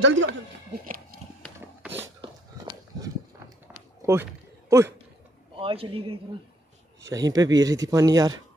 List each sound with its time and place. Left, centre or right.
0.0 s speech: right
2.2 s a sound: centre
5.6 s a man's voice: right